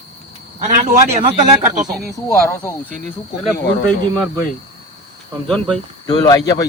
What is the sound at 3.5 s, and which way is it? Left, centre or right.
Speech, left.